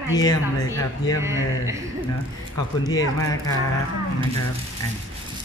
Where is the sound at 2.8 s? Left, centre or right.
Centre.